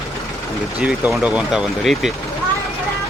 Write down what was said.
ಒಂದು ಜೀವಿ ತೊಗೊಂಡೋಗುವಂಥ ಒಂದು ರೀತಿ.